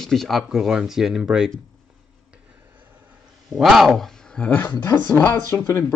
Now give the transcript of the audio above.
Richtig abgeräumt hier in dem Break. Wow, das war es schon für den Break.